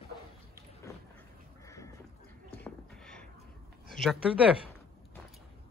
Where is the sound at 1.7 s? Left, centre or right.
Centre.